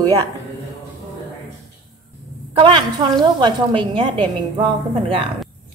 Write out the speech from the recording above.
Ạ. Các bạn cho nước vào cho mình nhé, để mình vo cái phần gạo.